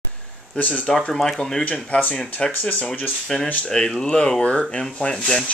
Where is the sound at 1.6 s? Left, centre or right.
Left.